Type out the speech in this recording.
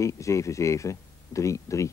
7733.